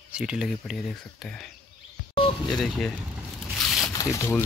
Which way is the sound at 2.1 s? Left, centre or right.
Left.